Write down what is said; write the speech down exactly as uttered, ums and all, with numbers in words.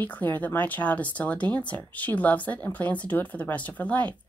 Be clear that my child is still a dancer. She loves it and plans to do it for the rest of her life.